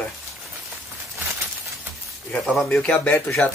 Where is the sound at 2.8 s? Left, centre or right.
Left.